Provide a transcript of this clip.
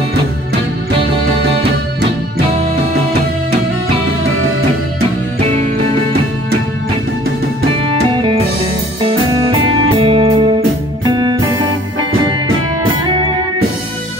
(no speech)